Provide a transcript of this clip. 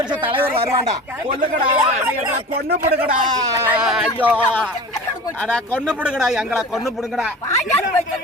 தலைவர் வருவான்டா. கொல்லுங்கடா, எங்களை கொன்னு புடுங்கடா. ஐயோ, அடா கொன்னு புடுங்கடா, எங்களை கொன்னு புடுங்கடா.